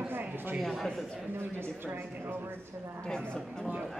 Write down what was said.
Well, yeah, Because it's And then we just drag it over to that. Types of Well,